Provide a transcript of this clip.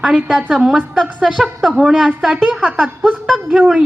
आणि त्याचं मस्तक सशक्त होण्यासाठी हातात पुस्तक घेऊन.